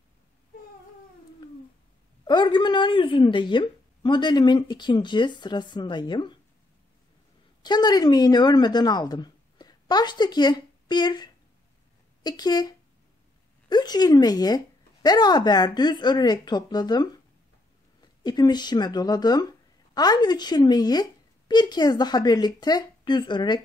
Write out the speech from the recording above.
Örgümün ön yüzündeyim. Modelimin ikinci sırasındayım. Kenar ilmeğini örmeden aldım. Baştaki 1, 2, 3 ilmeği beraber düz örerek topladım. İpimi şişime doladım. Aynı 3 ilmeği bir kez daha birlikte düz örerek